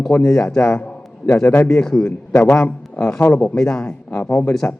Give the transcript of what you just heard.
คนเนี่ยอยากจะได้เบี้ยคืน แต่ว่าเข้าระบบไม่ได้เพราะบริษัท